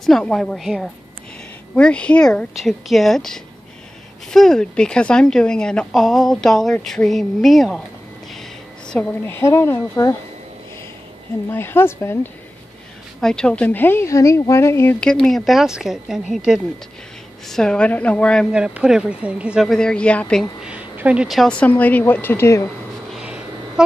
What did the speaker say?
Not why we're here. We're here to get food because I'm doing an all Dollar Tree meal. So we're going to head on over, and my husband, I told him, hey honey, why don't you get me a basket? And he didn't. So I don't know where I'm going to put everything. He's over there yapping, trying to tell some lady what to do.